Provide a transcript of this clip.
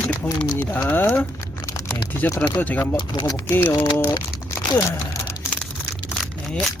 제품입니다. 네, 디저트라서 제가 한번 먹어볼게요. 네.